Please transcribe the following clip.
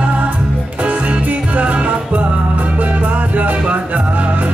Si kita apa berpada-pada.